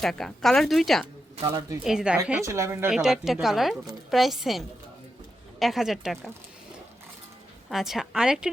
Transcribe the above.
টাকা। কালার দুইটা। কালার দুইটা। এই যে দেখেন, এটা একটা colour, price same 1000 টাকা। আচ্ছা, আরেকটা।